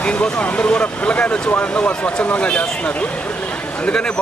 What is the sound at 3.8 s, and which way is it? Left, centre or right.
Speech, centre.